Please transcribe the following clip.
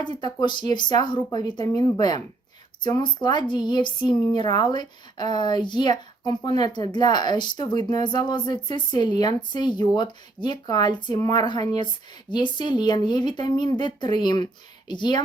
Також є вся група вітамін В. В цьому складі є всі мінерали, є компоненти для щитовидної залози, це селен, це йод, є кальцій, марганець, є селен, є вітамін D3, є.